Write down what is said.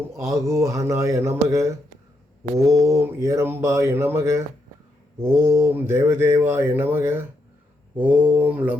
ஆகுவஹனாய நமக. ஓம் ஏரம்பாய நமக. ஓம் தேவதேவாய நமக. ஓம்.